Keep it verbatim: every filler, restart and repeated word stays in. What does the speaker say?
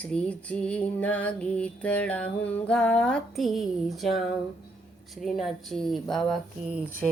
શ્રીજીના ગીતડા હું ગાતી જાઉં. શ્રીનાથજી બાવા કી જય.